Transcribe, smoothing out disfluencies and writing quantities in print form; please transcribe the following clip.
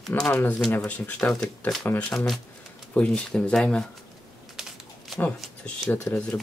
No, ona zmienia właśnie kształt, jak tak pomieszamy. Później się tym zajmę. O, coś źle teraz zrobiłem.